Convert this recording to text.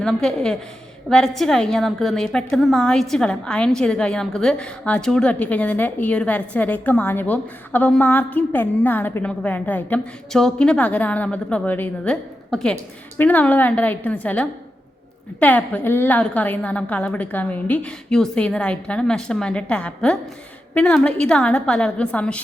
നമുക്ക് വരച്ച് കഴിഞ്ഞാൽ നമുക്കിത് എന്ത് ചെയ്യും, പെട്ടെന്ന് മായ്ച്ച് കളയാം. അയൺ ചെയ്ത് കഴിഞ്ഞാൽ നമുക്കിത് ചൂട് തട്ടിക്കഴിഞ്ഞാൽ അതിന്റെ ഈ ഒരു വരച്ച വരെയൊക്കെ മാഞ്ഞു പോകും. അപ്പോൾ മാർക്കിംഗ് പെന്നാണ് പിന്നെ നമുക്ക് വേണ്ട ഐറ്റം. ചോക്കിന് പകരമാണ് നമ്മളത് പ്രൊവൈഡ് ചെയ്യുന്നത്. ഓക്കെ, പിന്നെ നമ്മൾ വേണ്ട ഐറ്റം എന്ന് വെച്ചാൽ ടാപ്പ്. എല്ലാവർക്കും അറിയുന്നതാണ്, നമുക്ക് അളവെടുക്കാൻ വേണ്ടി യൂസ് ചെയ്യുന്ന ഒരു ഐറ്റമാണ് മെഷർമെൻറ്റ് ടാപ്പ്. പിന്നെ നമ്മൾ ഇതാണ് പലർക്കും സംശയം.